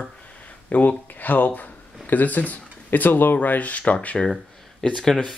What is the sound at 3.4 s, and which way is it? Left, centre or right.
Speech, left.